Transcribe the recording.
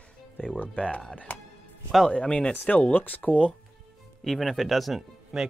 They were bad. Well, I mean, it still looks cool, even if it doesn't make